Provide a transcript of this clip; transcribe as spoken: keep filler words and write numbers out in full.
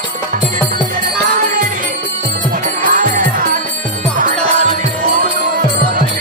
(no speech)